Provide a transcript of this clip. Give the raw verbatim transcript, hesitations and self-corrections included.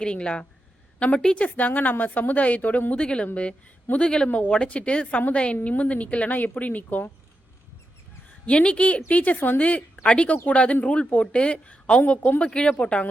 நினைக்கிறீங்களா? நம்ம டீச்சர்ஸ் தாங்க நம்ம சமுதாயத்தோட முதுகெலும்பு. முதுகெலும்பை உடைச்சிட்டு சமுதாயம் நிமிர்ந்து நிற்கலைன்னா எப்படி நிற்கும்? என்னைக்கு டீச்சர்ஸ் வந்து அடிக்கக்கூடாதுன்னு ரூல் போட்டு அவங்க கொம்பை கீழே போட்டாங்க.